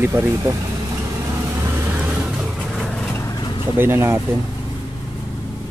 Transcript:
Pa rito. Sabay na natin.